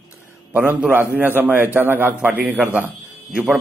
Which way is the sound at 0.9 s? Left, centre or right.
Right.